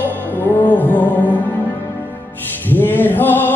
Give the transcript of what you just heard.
Straight home.